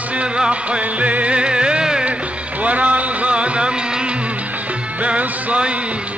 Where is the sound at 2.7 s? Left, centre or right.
Right.